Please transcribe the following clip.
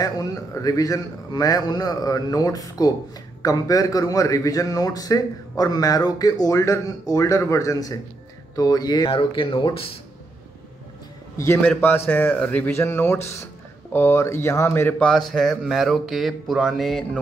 मैं उन नोट्स को कंपेयर करूंगा रिवीजन नोट्स से और मैरो के ओल्डर वर्जन से। तो ये मैरो के नोट्स, ये मेरे पास है रिवीजन नोट्स और यहाँ मेरे पास है मैरो के पुराने।